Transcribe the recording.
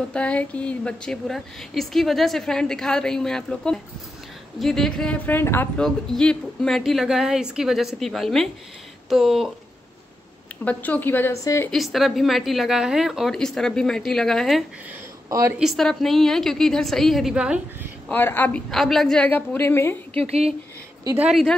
होता है कि बच्चे पूरा, इसकी वजह से फ्रेंड दिखा रही हूँ मैं आप लोग को। ये देख रहे हैं फ्रेंड आप लोग, ये मैटी लगा है इसकी वजह से दीवार में, तो बच्चों की वजह से इस तरफ भी मैटी लगा है और इस तरफ भी मैटी लगा है और इस तरफ नहीं है क्योंकि इधर सही है दीवार। और अब लग जाएगा पूरे में क्योंकि इधर इधर।